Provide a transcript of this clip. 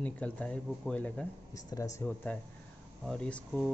निकलता है वो कोयले का इस तरह से होता है। और इसको।